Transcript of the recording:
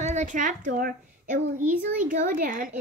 On the trapdoor, it will easily go down.